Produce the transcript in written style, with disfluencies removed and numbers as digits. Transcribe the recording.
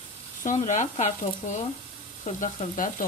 Sonra kartofu xırda-xırda doğrayın.